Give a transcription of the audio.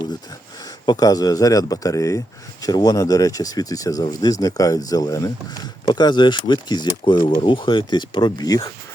Будете. Показує заряд батареї. Червона, до речі, світиться завжди, зникають зелені. Показує швидкість, з якою ви рухаєтесь, пробіг.